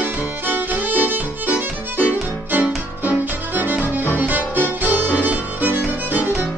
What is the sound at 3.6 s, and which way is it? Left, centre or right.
Music, right.